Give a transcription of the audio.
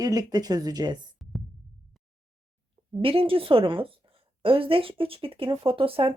Birlikte çözeceğiz. Birinci sorumuz, özdeş 3 bitkinin fotosentez